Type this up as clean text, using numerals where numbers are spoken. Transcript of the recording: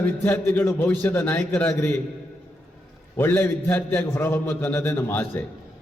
ವಿದ್ಯಾರ್ಥಿಗಳು ಭವಿಷ್ಯದ ನಾಯಕರಾಗ್ರಿ, ಒಳ್ಳೆ ವಿದ್ಯಾರ್ಥಿಯಾಗಿ ಹೊರಹೊಮ್ಮಕ್ಕೆ ಅನ್ನೋದೇ ನಮ್ಮ ಆಸೆ.